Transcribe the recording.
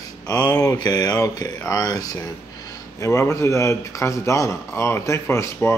Oh, okay, I understand. And what happened to the Casadonna? Oh, thanks for a spark.